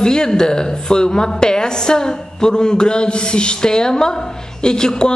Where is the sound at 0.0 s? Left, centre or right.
Centre.